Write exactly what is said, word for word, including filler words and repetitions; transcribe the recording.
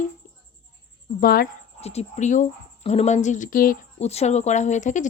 বার যেটি প্রিয় হনুমানজিকে উৎসর্গ করা হয়ে থাকে।